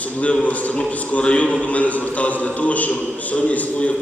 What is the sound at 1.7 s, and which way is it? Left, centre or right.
A man's voice, left.